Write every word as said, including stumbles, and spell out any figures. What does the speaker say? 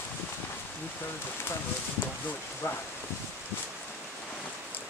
You carry the spanner and you don't do its back.